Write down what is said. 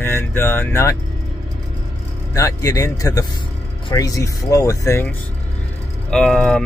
And not get into the crazy flow of things.